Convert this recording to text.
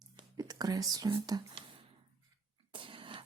Підкреслюєте.